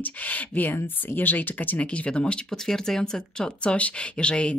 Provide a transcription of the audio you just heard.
Więc jeżeli czekacie na jakieś wiadomości potwierdzające coś, jeżeli